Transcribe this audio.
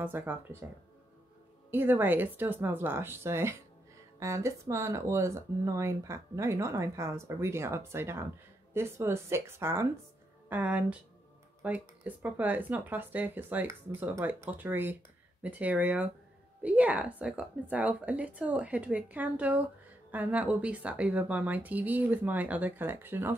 Smells like aftershave. Either way, it still smells lush, so. And this one was £9, no, not £9, I'm reading it upside down. This was £6, and like, it's proper, it's not plastic, it's like some sort of like pottery material. But yeah, so I got myself a little Hedwig candle, and that will be sat over by my TV with my other collection of